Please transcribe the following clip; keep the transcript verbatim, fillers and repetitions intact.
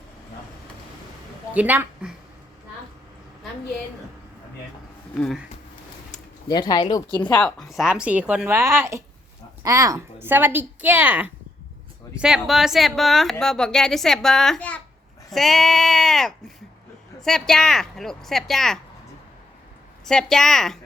กินน้ น้ำน้ำเย็น ำอืมเดี๋ยวถ่ายรูปกินข้าวสามสี่คนไว้ อ้าว สวัสดีจ้าแซ่บบอแซ่บบอบอบอกยายด้วยแซ่บบอแซ่บแซ่บจ้า ลูกแซ่บจ้าแซ่บจ้า